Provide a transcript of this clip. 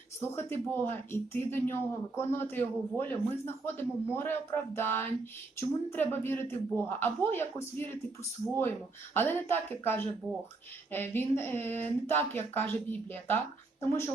Слухати Бога, йти до Нього, виконувати Його волю, ми знаходимо море оправдань, чому не треба вірити в Бога, або якось вірити по-своєму, але не так, як каже Бог. Він не так, як каже Біблія, так? Тому що